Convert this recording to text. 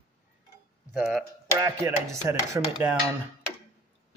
The bracket, I just had to trim it down.